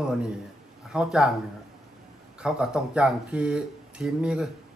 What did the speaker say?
นี่เฮาจ้างเนี่ย เขาก็ต้องจ้างที่มี